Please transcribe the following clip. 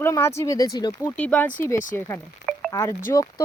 মাছই বেঁধেছিল, পুঁটি মাছই বেশি এখানে। আর জোক তো।